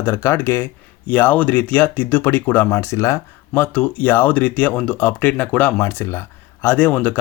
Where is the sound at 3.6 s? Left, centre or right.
Centre.